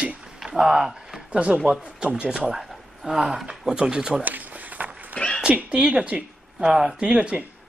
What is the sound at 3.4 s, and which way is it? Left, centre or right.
Speech, centre.